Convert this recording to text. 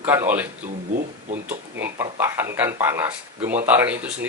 Oleh tubuh untuk mempertahankan panas. Gemetaran itu sendiri.